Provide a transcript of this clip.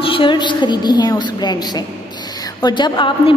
Shirts ख़रीदी हैं उस ब्रांड से, और जब आपने।